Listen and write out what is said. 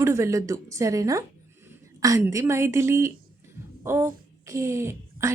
వెళ్ళొద్దు, సరేనా అంది మైథిలి. ఓకే.